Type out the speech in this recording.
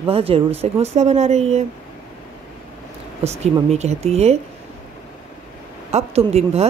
वह ज़रूर से घोंसला बना रही है। उसकी मम्मी कहती है, अब तुम दिन भर।